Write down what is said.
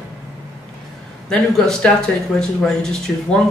Then you've got static, which is where you just choose one